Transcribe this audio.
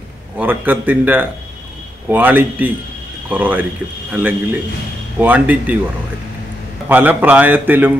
ഉറക്കത്തിൻ്റെ quality കുറവായിരിക്കും, അല്ലെങ്കിൽ quantity കുറവായിരിക്കും. പല പ്രായത്തിലും.